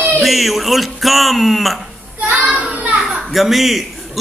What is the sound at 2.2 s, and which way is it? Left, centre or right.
Child singing, right.